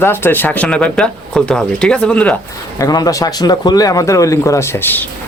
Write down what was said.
Just সাকশনের পাইপটা খুলতে হবে। ঠিক আছে বন্ধুরা, এখন আমরা সাকশনটা খুললে আমাদের ওয়েল্ডিং করা শেষ।